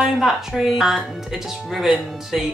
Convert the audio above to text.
phone battery, and it just ruined the